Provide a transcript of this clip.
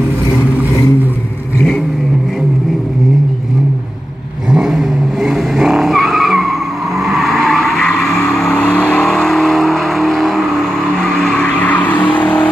(no speech)